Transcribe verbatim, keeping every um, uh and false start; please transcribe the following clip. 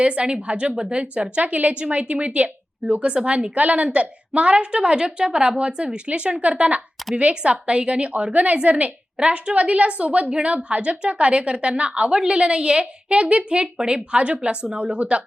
आणि भाजपबद्दल चर्चा केल्याची माहिती मिळते. लोकसभा निकालानंतर महाराष्ट्र भाजपच्या पराभवाचं विश्लेषण करताना विवेक साप्ताहिक आणि ऑर्गनायझरने राष्ट्रवादीला सोबत घेणं भाजपच्या कार्यकर्त्यांना आवडलेलं नाहीये, हे अगदी थेटपणे भाजपला सुनावलं होतं.